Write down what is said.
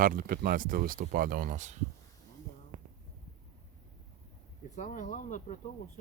Гарно 15 листопада у нас. І саме головне при тому,